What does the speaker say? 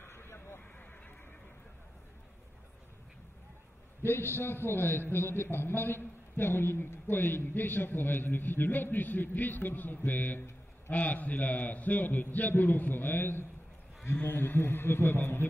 Geisha Forez, présentée par Marie-Caroline Cohen. Geisha Forez, une fille de l'Ordre du Sud, grise comme son père. Ah, c'est la sœur de Diabolo Forez, jument de course, pardon,